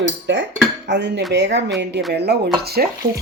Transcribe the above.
ഇട്ട് അതിന് വേകാൻ വേണ്ടിയ വെള്ളം ഒഴിച്ച്.